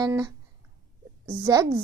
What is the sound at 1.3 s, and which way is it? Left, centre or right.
Speech, centre.